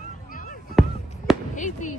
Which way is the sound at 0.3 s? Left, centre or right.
Left.